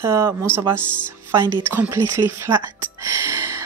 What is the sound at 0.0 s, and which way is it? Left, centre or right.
A woman's voice, centre.